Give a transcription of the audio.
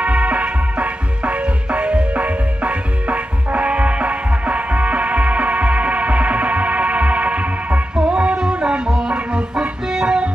Por un amor no suspiro.